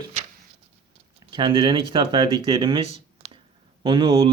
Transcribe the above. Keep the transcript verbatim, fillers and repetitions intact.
Kendilerine kitap verdiklerimiz onu.